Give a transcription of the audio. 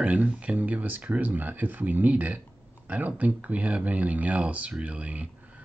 Aaron can give us charisma if we need it. I don't think we have anything else, really.